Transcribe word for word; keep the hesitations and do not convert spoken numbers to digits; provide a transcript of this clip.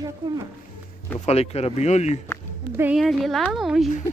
Jacumã. Eu falei que era bem ali. Bem ali, lá longe.